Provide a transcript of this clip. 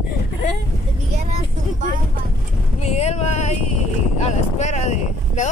Miguel va ahí a la espera de...